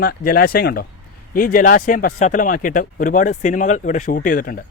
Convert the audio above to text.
ജലാശയം കണ്ടോ? ഈ ജലാശയം പശ്ചാത്തലമാക്കിയിട്ട് ഒരുപാട് സിനിമകൾ ഇവിടെ ഷൂട്ട് ചെയ്തിട്ടുണ്ട്.